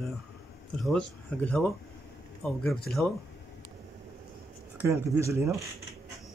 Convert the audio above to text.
ال hose حق الهواء أو قربة الهواء. فكينا القفيز اللي هنا.